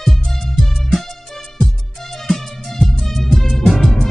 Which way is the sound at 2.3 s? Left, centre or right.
Centre.